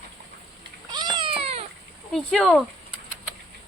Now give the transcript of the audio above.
അയ്യോ.